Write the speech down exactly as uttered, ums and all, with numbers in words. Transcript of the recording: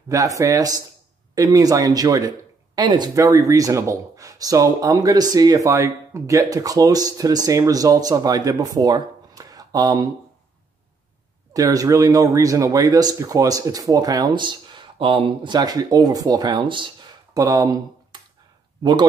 that fast, it means I enjoyed it. And it's very reasonable. So I'm gonna see if I get to close to the same results of I did before. Um, there's really no reason to weigh this because it's four pounds. Um, it's actually over four pounds. But, um, we'll go.